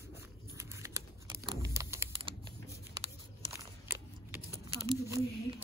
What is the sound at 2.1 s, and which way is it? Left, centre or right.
Typing, right.